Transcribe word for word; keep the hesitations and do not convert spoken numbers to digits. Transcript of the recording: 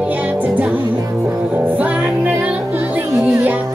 After dark, finally I